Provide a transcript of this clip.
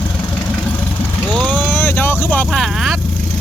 โอ้ย เจ้าคือบ่ผ้าอัด